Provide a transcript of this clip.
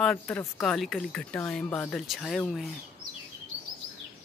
हर तरफ काली काली घटाएं, बादल छाए हुए हैं।